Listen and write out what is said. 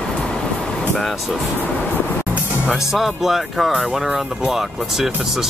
Massive. I saw a black car. I went around the block. Let's see if it's this